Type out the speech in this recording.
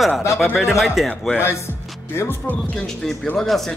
Dá pra perder mais tempo, é. Mas pelos produtos que a gente tem, pelo H7.